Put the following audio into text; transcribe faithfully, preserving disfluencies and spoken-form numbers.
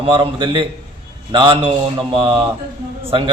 ಸಮಾರಂಭದಲ್ಲಿ ನಾನು ನಮ್ಮ ಸಂಘ.